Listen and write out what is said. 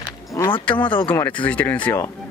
まだまだ奥まで続いてるんですよ。